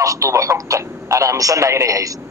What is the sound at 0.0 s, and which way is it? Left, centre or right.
A man's voice, right.